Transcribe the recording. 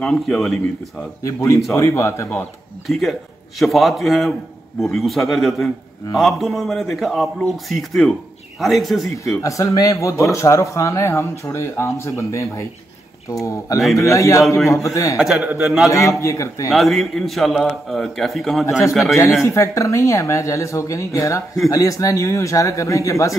काम किया अली मीर के साथ, ये बुरी बुरी बात है बहुत। ठीक है, शफात जो है वो भी गुस्सा कर जाते हैं। आप दोनों में मैंने देखा आप लोग सीखते हो, हर एक से सीखते हो। असल में वो दो शाहरुख खान है, हम थोड़े आम से बंदे हैं भाई, तो अल्हम्दुलिल्लाह ये आपकी मोहब्बतें हैं। अच्छा नाज़रीन, आप ये करते हैं। नाज़रीन इंशाअल्लाह कैफी कहाँ ज्वाइन कर रहे हैं? जेलसी फैक्टर नहीं है, मैं जेलस होके नहीं कह रहा। अली हसनैन यूं यूं इशारा कर रहे हैं कि बस।